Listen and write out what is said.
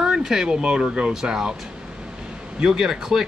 Turntable motor goes out, you'll get a click.